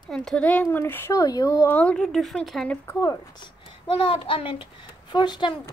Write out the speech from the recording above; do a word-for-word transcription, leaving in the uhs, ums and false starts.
And today I'm gonna show you all the different kind of cards. Well, not, I meant, first I'm